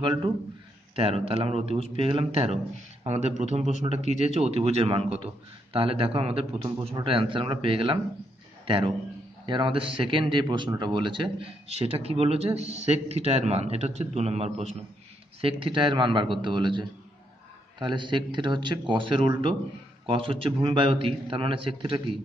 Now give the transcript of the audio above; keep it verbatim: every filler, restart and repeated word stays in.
Equal to তেরো। তাহলে আমরা অতিভুজ পেয়ে গেলাম তেরো। আমাদের প্রথম প্রশ্নটা কী চেয়েছে? অতিভুজের মান কত। তাহলে দেখো, আমাদের প্রথম প্রশ্নটার অ্যান্সার আমরা পেয়ে গেলাম তেরো। এবার আমাদের সেকেন্ড যে প্রশ্নটা বলেছে সেটা কি বলেছে? সেক থিটার মান। এটা হচ্ছে দু নম্বর প্রশ্ন। সেক থিটার মান বার করতে বলেছে। তাহলে সেক থিটা হচ্ছে কসের উল্টো, কস হচ্ছে ভূমি বাই অতি, তার মানে সেক থিটা কি?